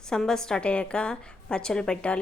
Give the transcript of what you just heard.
Summer start అయ్యాక పచ్చళ్ళు పెట్టాలి.